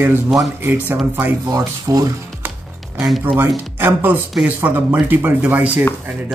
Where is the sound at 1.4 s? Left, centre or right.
Right.